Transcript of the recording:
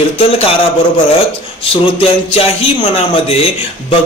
कीर्तनकाराबरोबरच श्रोत्यांच्याही मनामध्ये.